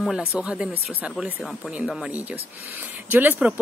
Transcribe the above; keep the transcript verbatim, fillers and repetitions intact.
Las hojas de nuestros árboles se van poniendo amarillos. Yo les propongo